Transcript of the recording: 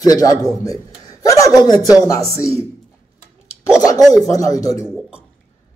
Federal government. Federal government tell una say Port Harcourt refinery don dey work.